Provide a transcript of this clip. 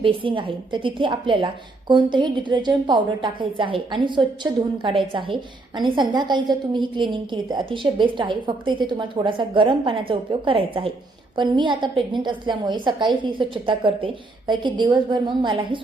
Basin आहे, तर तिथे आपल्याला कोणतंही डिटर्जंट पावडर टाकायचं आहे आणि स्वच्छ धुवून काढायचं आहे. आणि संध्याकाळी जर तुम्ही ही क्लिनिंग केली तर अतिशय बेस्ट आहे. फक्त इथे तुम्हाला थोडासा गरम पाण्याचा उपयोग करायचा आहे. पण मी आता प्रेग्नेंट असल्यामुळे सकाळीच ही स्वच्छता करते, कारण की दिवसभर मग मलाही.